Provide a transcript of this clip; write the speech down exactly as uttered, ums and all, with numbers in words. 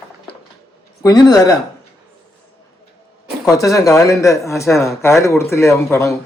കുഞ്ഞിന് തരാം. കൊച്ചച്ഛൻ കാലിന്റെ ആശാനാ, കാല് കൊടുത്തില്ലേ അവൻ പിണങ്ങും.